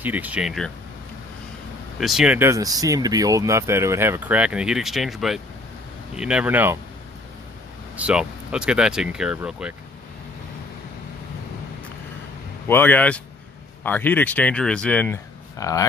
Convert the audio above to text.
Heat exchanger. This unit doesn't seem to be old enough that it would have a crack in the heat exchanger, but you never know. So let's get that taken care of real quick. Well guys, our heat exchanger is in